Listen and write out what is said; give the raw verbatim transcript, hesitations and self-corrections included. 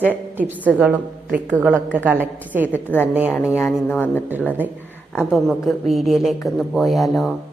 ടിപ്സുകളും ട്രിക്കുകളൊക്കെ collect ചെയ്തിട്ട് തന്നെയാണ് ഞാൻ ഇന്ന് വന്നിട്ടുള്ളത്. അപ്പോൾ നമുക്ക് വീഡിയോയിലേക്കൊന്ന് പോയാലോ?